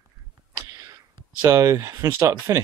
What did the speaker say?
So from start to finish.